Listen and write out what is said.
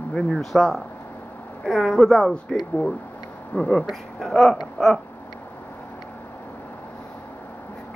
In your sock. Yeah. Without a skateboard.